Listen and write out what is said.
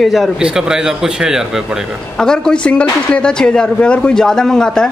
6000 रुपये। इसका प्राइस आपको 6000 रुपये पड़ेगा। अगर कोई सिंगल पीस लेता है 6000 रुपये, अगर कोई ज़्यादा मंगाता है?